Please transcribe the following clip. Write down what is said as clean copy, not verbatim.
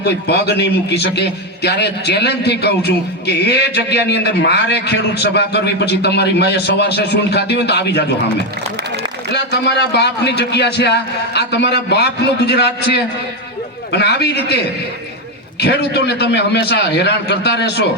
કોઈ પગ નહીં મૂકી શકે. ત્યારે ચેલેન્જથી કહું છું કે એ જગ્યાની અંદર મારે ખેડૂત સભા કરવી, પછી તમારી માએ સવારસે સૂંઢ ખાધી હોય તો આવી જાજો સામે. એટલે તમારા બાપની જગ્યા છે આ તમારા બાપનું ગુજરાત છે. અને આવી રીતે ખેડૂતોને તમે હંમેશા હેરાન કરતા રહેશો.